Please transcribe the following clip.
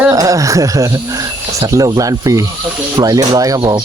สัตว์โลกล้านปี ปล่อยเรียบร้อยครับผม